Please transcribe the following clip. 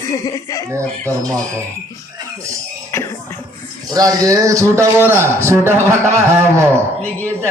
నిద్ర మాకు. అడిగే సూటా పోరా. సూట్ అవ్వమంటావా? నీకు.